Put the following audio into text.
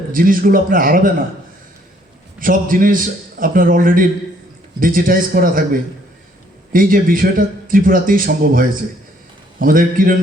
জিনিসগুলো আপনার হারাবে না, সব জিনিস আপনার অলরেডি ডিজিটাইজ করা থাকবে। এই যে বিষয়টা ত্রিপুরাতেই সম্ভব হয়েছে। আমাদের কিরণ।